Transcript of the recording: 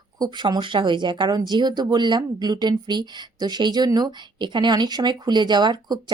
খুব সমস্যা হয়ে যায়, কারণ যেহেতু বললাম গ্লুটেন ফ্রি, তো সেই জন্য এখানে অনেক সময় খুলে যাওয়ার খুব।